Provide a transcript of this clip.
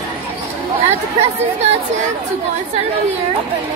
I have to press this button to go inside of here.